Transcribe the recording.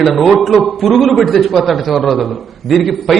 వీళ్ళ నోట్లో పురుగులు పెట్టి చచ్చిపోతాడు చివరి రోజుల్లో. దీనికి పై